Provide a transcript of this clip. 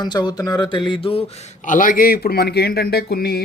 చదువుతున్నారో తెలీదు. అలాగే ఇప్పుడు మనకి ఏంటంటే కొన్ని